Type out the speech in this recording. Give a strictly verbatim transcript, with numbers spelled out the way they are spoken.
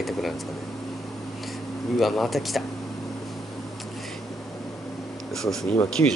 痛くなるんですかね。うわ、また来た。そうですね、今きゅうじゅう。